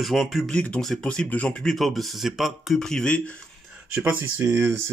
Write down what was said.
Jouer en public, donc c'est possible de jouer en public, c'est pas que privé. Je sais pas si c'est.